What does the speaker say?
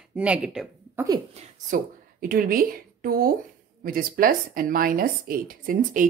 negative. Okay, so it will be 2, which is plus, and minus 8. Since 8